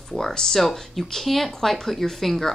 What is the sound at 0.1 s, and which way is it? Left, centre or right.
Speech, centre.